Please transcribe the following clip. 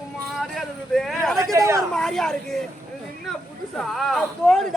மாதிரியா இருக்குது. எனக்கு தான் ஒரு மாதிரியா இருக்கு. இது என்ன புதுசா? அது தோடு.